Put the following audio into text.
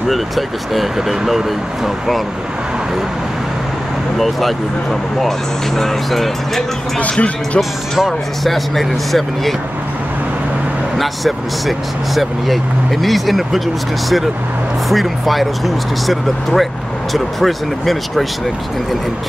Really take a stand because they know they become vulnerable. They most likely become a martyr, you know what I'm saying? Excuse me, Joker Carter was assassinated in 78, not 76, 78. And these individuals considered freedom fighters who was considered a threat to the prison administration in